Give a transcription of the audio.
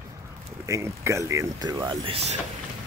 Bien caliente, vales.